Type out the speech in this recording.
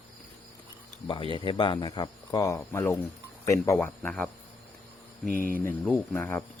บ่าวใหญ่ไทยบ้านนะครับ ก็มาลงเป็นประวัตินะครับ มีหนึ่งลูกนะครับ